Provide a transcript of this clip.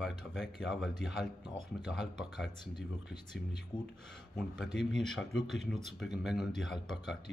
Weiter weg, ja, weil die halten auch mit der Haltbarkeit, sind die wirklich ziemlich gut. Und bei dem hier ist halt wirklich nur zu bemängeln die Haltbarkeit. Die